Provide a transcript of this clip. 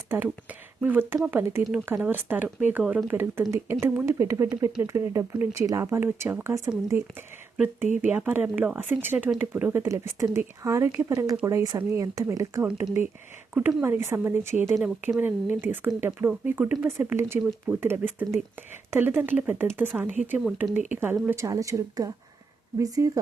మీ ఉత్తమ పనితీరును కనబరుస్తారు. మీ గౌరవం పెరుగుతుంది. ఇంతకుముందు పెట్టుబడి పెట్టినటువంటి డబ్బు నుంచి లాభాలు వచ్చే అవకాశం ఉంది. వృత్తి వ్యాపారంలో ఆశించినటువంటి పురోగతి లభిస్తుంది. ఆరోగ్యపరంగా కూడా ఈ సమయం ఎంత మెలుగ్గా ఉంటుంది. కుటుంబానికి సంబంధించి ఏదైనా ముఖ్యమైన నిర్ణయం తీసుకునేటప్పుడు మీ కుటుంబ సభ్యుల నుంచి మీకు పూర్తి లభిస్తుంది. తల్లిదండ్రుల పెద్దలతో సాన్నిహిత్యం ఉంటుంది. ఈ కాలంలో చాలా చురుగ్గా బిజీగా.